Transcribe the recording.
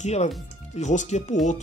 Ela rosqueia pro outro.